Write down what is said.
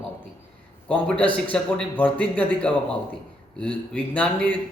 આવતી, કોમ્પ્યુટર શિક્ષકોની ભરતી જ નથી કરવામાં આવતી, વિજ્ઞાનની.